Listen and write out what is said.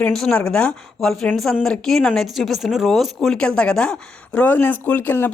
Friends ఉన్నారు కదా, వాళ్ళ ఫ్రెండ్స్ అందరికీ నన్ను అయితే చూపిస్తున్నాను. రోజు స్కూల్కి వెళ్తా కదా, రోజు నేను స్కూల్కి వెళ్ళినప్పుడు.